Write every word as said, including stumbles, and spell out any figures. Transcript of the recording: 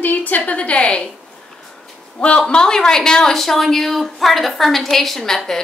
D tip of the day. Well, Molly right now is showing you part of the fermentation method.